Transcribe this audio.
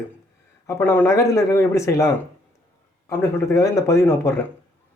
அப்போ நம்ம நகரத்தில் இருக்கிறவங்க எப்படி செய்யலாம் அப்படின்னு சொல்கிறதுக்காக இந்த பதிவு நான் போடுறேன்.